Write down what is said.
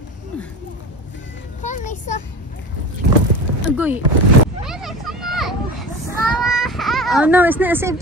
Come on, Lisa. Agoy. Lisa, come on. Mama, help. Oh no, it's not safe.